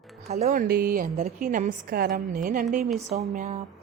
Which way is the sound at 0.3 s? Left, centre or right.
Right.